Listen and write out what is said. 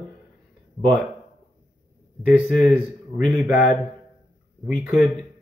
But this is really bad. We could